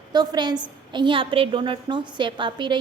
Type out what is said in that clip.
તો ફ્રેન્ડ્સ, અહીંયા આપણે ડોનટનો શેપ આપી રહ્યા.